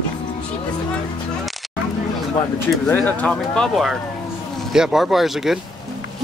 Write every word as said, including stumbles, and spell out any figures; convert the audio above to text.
Cheapest one. Buy the cheapest atomic barbed wire. Yeah, barbed wires are good.